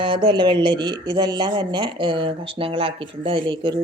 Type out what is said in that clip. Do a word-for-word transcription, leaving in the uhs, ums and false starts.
ഇതല്ല വെള്ളരി, ഇതെല്ലാം തന്നെ കഷ്ണങ്ങളാക്കിയിട്ടുണ്ട്. അതിലേക്കൊരു.